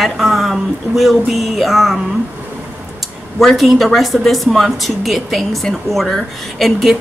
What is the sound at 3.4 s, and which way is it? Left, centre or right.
Speech, centre.